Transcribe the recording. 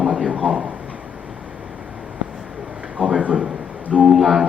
มาเกี่ยวข้อง ก็ไปฝึกดูงาน